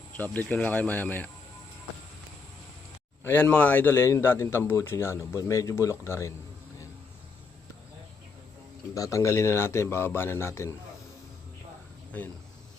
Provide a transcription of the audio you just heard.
So update ko na lang kayo maya maya. Ayan mga idol, yung dating tambucho niya, no? Medyo bulok na rin. Ayan. Tatanggalin na natin, bababa na natin. Ayan.